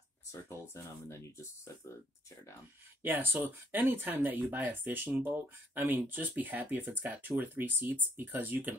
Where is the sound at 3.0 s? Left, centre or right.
Right.